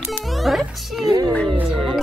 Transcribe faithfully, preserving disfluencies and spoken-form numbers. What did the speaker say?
그렇지.